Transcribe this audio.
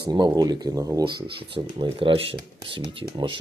Знімав ролики, наголошую, що це найкраща в світі машина.